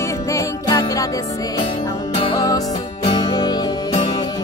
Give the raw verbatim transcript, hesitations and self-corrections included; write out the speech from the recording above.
Tem que agradecer ao nosso Deus.